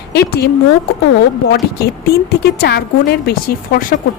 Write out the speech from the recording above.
এটি মুখ ও বডিকে 3 থেকে 4 গুণের বেশি ফর্সা করতে।